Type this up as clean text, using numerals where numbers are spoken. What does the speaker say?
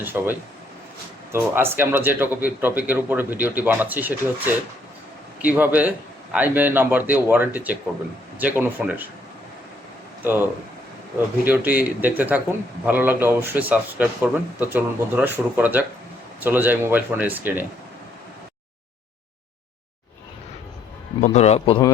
সবাই। তো আজকে আমরা যে টপিকের উপরে ভিডিওটি বানাচ্ছি সেটি হচ্ছে কিভাবে আইএমইআই নাম্বার দিয়ে ওয়ারেন্টি চেক করবেন যে কোনো ফোনের। তো ভিডিওটি দেখতে থাকুন, ভালো লাগলে অবশ্যই সাবস্ক্রাইব করবেন। তো চলুন বন্ধুরা, শুরু করা যাক। চলে যাই মোবাইল ফোনের স্ক্রিনে। বন্ধুরা, প্রথমে